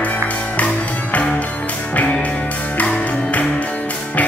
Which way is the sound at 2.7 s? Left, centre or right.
Left.